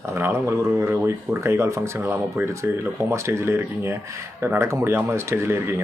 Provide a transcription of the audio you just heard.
அதனால் உங்களுக்கு ஒரு கை கால் ஃபங்க்ஷன் இல்லாமல் போயிருச்சு, இல்லை கோமா ஸ்டேஜில் இருக்கீங்க, இல்லை நடக்க முடியாமல் ஸ்டேஜில் இருக்கீங்க.